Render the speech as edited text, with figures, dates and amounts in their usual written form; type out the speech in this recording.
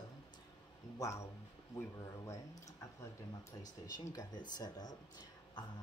While we were away, I plugged in my PlayStation, got it set up.